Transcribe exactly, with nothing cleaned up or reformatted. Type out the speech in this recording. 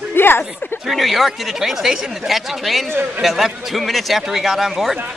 Yes. Through New York to the train station to catch a train that left two minutes after we got on board.